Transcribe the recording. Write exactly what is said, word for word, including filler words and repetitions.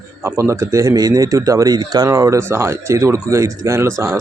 അപ്പം എന്നൊക്കെ അദ്ദേഹം എഴുന്നേറ്റിട്ട് അവരെ ഇരിക്കാനോ അവിടെ സഹായം ചെയ്തു കൊടുക്കുക, ഇരിക്കാനുള്ള.